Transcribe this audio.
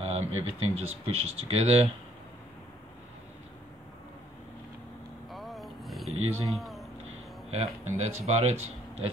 Everything just pushes together. Really easy. Yeah, and that's about it.